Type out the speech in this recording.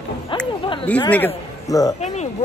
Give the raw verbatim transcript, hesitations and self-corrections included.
These niggas, look.